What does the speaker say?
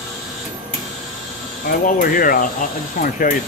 All right, while we're here, I just want to show you.